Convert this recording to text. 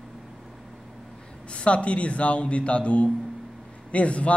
Satirizar um ditador,